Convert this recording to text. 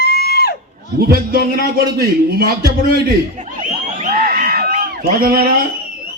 నువ్వు పెద్ద దొంగ నా కొడుకు, నువ్వు మాకు చెప్పడం ఏంటి? సోదరులారా?